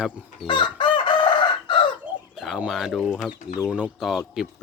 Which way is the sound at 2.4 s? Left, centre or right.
Centre.